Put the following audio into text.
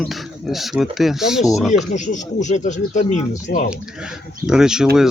СВТ 40. Ну съешь, ну что скушай, это же витамины, Слава. До речі, лезо.